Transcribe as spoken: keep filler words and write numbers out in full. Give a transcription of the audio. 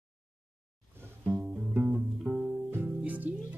Is you?